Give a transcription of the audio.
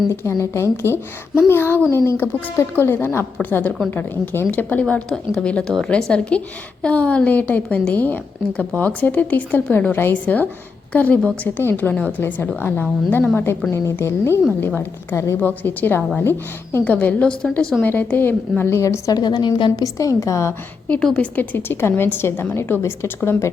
కిందికి అనే టైంకి మమ్మీ ఆగు నేను ఇంకా బుక్స్ పెట్టుకోలేదని అప్పుడు చదువుకుంటాడు. ఇంకేం చెప్పాలి వాడితో. ఇంకా వీళ్ళతో ఒర్రేసరికి లేట్ అయిపోయింది. ఇంకా బాక్స్ అయితే తీసుకెళ్ళిపోయాడు, rice curry box అయితే ఇంట్లోనే వదిలేశాడు. అలా ఉందన్నమాట. ఇప్పుడు నేను ఇది వెళ్ళి మళ్ళీ వాడికి కర్రీ బాక్స్ ఇచ్చి రావాలి. ఇంకా వెళ్ళొస్తుంటే సుమేర్ అయితే మళ్ళీ ఏడుస్తాడు కదా నేను కనిపిస్తే, ఇంకా ఈ 2 బిస్కెట్స్ ఇచ్చి కన్విన్స్ చేద్దామని 2 బిస్కెట్స్ కూడా.